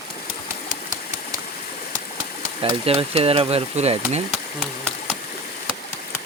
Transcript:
कालच्यापेक्षा जरा भरपूर आहेत ना.